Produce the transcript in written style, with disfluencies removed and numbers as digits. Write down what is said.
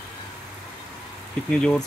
कितनी जोर।